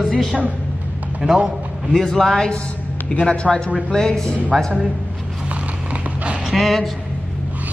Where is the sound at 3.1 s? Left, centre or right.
Left.